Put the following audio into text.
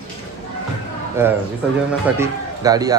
विसर्जनासाठी गाडी.